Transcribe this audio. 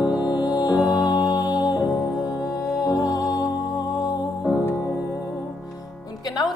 Und genau